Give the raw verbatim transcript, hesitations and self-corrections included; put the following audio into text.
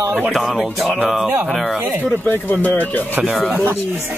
McDonald's. McDonald's. No, no, Panera. Let's go to Bank of America. Panera.